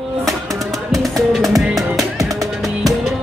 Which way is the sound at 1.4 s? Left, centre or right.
Centre.